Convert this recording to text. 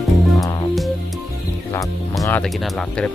ꯂꯥꯈ 5ꯗꯒꯤꯅ ꯂꯥꯈ 7।